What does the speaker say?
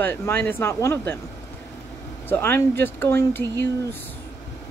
But mine is not one of them. So I'm just going to use